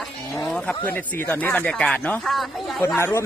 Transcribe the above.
อ๋อครับเพื่อน FC ตอนนี้บรรยากาศเนาะคนมาร่วม